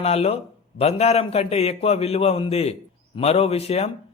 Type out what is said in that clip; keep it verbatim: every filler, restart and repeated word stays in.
బంగారం కంటే ఎక్కువ విలువ ఉంది. మరో విషయం.